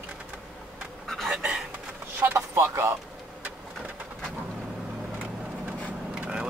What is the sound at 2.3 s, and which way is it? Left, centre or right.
Speech, right.